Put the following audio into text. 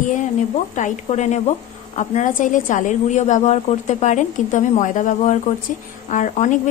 নেব, টাইট করে নেব। আপনারা চাইলে চালের গুঁড়িও ব্যবহার করতে পারেন, কিন্তু আমি ময়দা ব্যবহার করছি। আর অনেক।